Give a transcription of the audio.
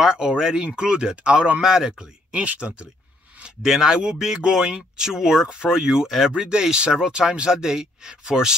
Are already included automatically, instantly. Then I will be going to work for you every day, several times a day, for